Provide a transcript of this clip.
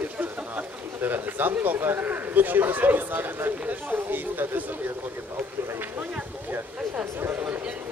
Jeszcze na tereny zamkowe. Wrócimy sobie na rynek i wtedy sobie powiemy, o której.